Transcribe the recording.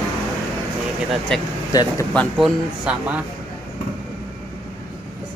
Ini kita cek dari depan pun sama.